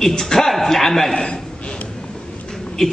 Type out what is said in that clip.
إتقان في العمل.